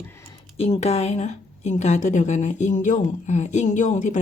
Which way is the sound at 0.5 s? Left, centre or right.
Left.